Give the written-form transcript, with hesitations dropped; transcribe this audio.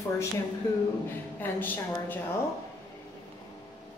For shampoo and shower gel.